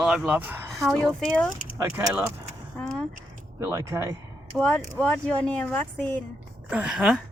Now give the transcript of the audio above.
Alive, love. How you feel? Okay, love. Feel okay. What your name vaccine? Huh?